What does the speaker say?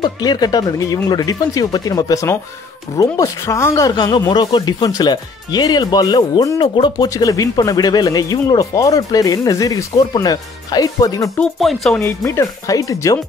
Clear கட்டாக இருந்ததுங்க. இவங்களோட டிஃபென்சிவ் பற்றி நம்ம பேசணும். ரொம்ப ஸ்ட்ராங்காக இருக்காங்க மொரோக்கோ டிஃபென்ஸில். ஏரியல் பால்ல ஒன்று கூட போர்ச்சுகலை வின் பண்ண விடவே இல்லைங்க. இவங்களோட ஃபார்வர்ட் பிளேயர் என்ன சீரிக்கு ஸ்கோர் பண்ண ஹைட் பார்த்தீங்கன்னா 2.78 metre height jump.